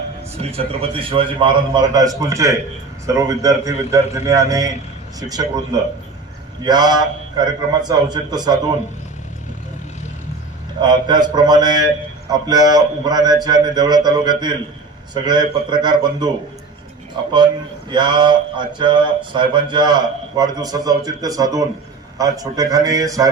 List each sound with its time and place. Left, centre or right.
0.3 s speech: right
6.6 s speech: centre
10.8 s speech: centre
17.3 s speech: centre